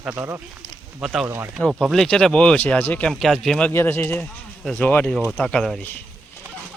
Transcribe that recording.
તારો બતાવો તમારે. એવું પબ્લિક છે ને બહુ છે આજે, કેમ કે આજ ભીમ અગિયારસી છે, તો જોવાની બહુ તાકાતવાળી.